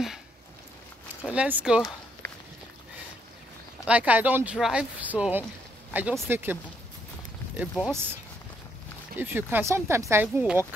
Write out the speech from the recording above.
So let's go. Like, I don't drive, so I just take a bus. If you can, sometimes I even walk.